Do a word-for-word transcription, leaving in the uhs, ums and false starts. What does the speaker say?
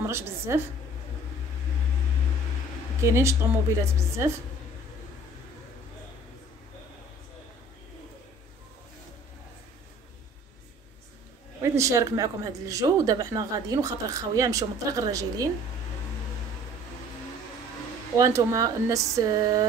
عمرش بزاف، كاينينش طوموبيلات بزاف. بغيت نشارك معكم هذا الجو. دابا حنا غاديين وخاطر خاوية نمشيو من طريق الراجلين، وأنتم الناس.